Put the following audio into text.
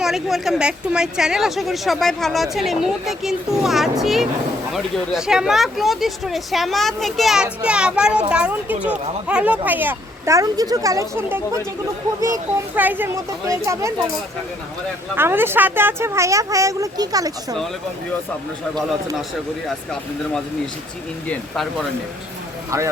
আলাইকুম, welcome back to my channel. আশা করি সবাই ভালো আছেন। এই মুহূর্তে কিন্তু আছি শ্যামা ক্লথ স্টোরে। শ্যামা থেকে আজকে আবারও দারুণ কিছু, হ্যালো ভাইয়া, দারুণ কিছু কালেকশন দেখবো যেগুলো খুবই কম প্রাইসের মধ্যে পেয়ে যাবেন। আমাদের সাথে আছে ভাইয়া। ভাইয়া, এগুলো কি কালেকশন? আসসালামু আলাইকুম ভিউয়ার্স, আপনারা সবাই ভালো আছেন আশা করি। আজকে আপনাদের মাঝে নিয়ে এসেছি ইন্ডিয়ান তার করা নেট। আড়াই।